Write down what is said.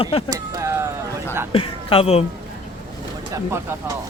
เป็นบริษัท ครับผม บริษัทปตท.